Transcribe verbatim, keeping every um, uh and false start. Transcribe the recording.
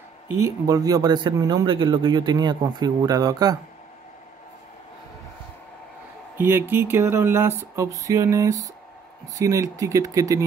Y volvió a aparecer mi nombre, que es lo que yo tenía configurado acá. Y aquí quedaron las opciones sin el ticket que tenía.